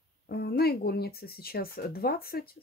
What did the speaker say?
На игольнице сейчас 20.